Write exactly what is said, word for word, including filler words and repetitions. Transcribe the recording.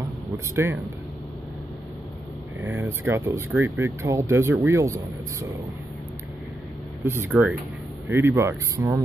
With stand. And it's got those great big tall desert wheels on it, so this is great. eighty bucks. Normally.